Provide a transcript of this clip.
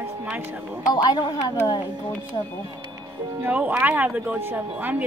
My shovel. Oh, I don't have a gold shovel. No, I have the gold shovel. I'm